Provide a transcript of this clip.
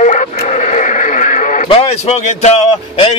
All right, Smoking Tower,